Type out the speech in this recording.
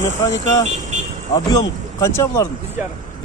Механика, объем канча булардын? 1,5.